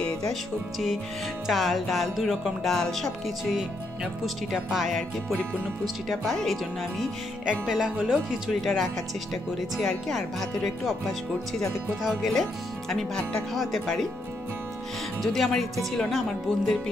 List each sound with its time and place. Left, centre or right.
0.3 s speech: centre
6.0 s speech: centre
7.6 s speech: centre
8.5 s speech: centre
12.0 s speech: centre
12.9 s speech: centre
13.6 s speech: centre
15.2 s speech: centre